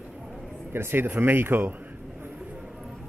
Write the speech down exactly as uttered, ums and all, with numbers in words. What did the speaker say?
Gotta save it for Mexico.